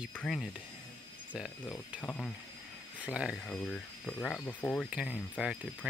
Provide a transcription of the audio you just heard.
He printed that little tongue flag holder, but right before we came, in fact, it printed.